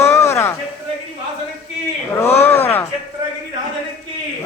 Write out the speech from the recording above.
Natchathiragiri வாசனுக்கு, Natchathiragiri ராஜனுக்கு.